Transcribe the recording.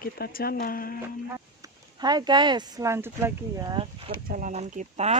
Kita jalan. Hai guys, lanjut lagi ya perjalanan kita.